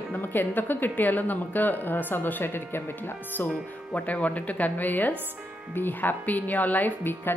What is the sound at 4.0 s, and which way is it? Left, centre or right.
Speech, left.